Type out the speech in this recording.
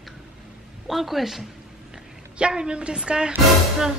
One question. Y'all remember this guy? Huh?